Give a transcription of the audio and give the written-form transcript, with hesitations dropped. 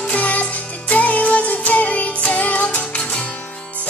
As today was a fairy tale.